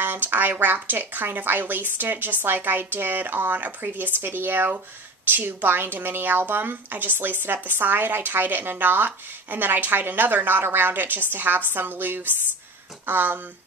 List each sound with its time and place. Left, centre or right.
0.0 s speech: right